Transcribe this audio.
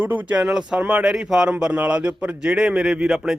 YouTube channel Sharma dairy farm Barnala دے اپر۔ جیہڑے میرے ویر اپنے